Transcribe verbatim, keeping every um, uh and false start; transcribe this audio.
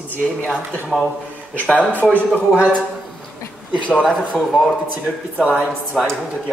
Siemi endlich mal eine Spende von uns bekommen hat. Ich schlage einfach vor, warten Sie nicht bis allein zweihundert.